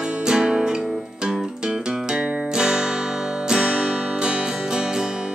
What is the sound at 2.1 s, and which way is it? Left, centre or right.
Music, centre.